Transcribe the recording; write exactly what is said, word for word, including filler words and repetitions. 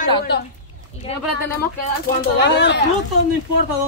Siempre tenemos que dar. Cuando vas a dar fruto, no importa dónde.